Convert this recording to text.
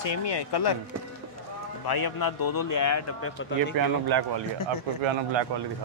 Same ही है colour. भाई अपना दो दो ले आया डब्बे, पता नहीं ये पियानो ब्लैक वाली है, आपको पियानो ब्लैक वाली दिखा।